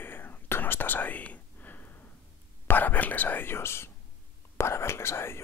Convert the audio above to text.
Tú no estás ahí para verles a ellos, para verles a ellos.